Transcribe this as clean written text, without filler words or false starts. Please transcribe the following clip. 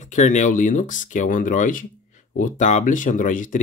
Kernel Linux, que é o Android, o tablet Android